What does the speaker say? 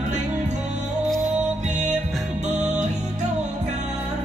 Lãnh thổ biết bởi câu ca.